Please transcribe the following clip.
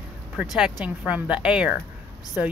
protecting from the air. So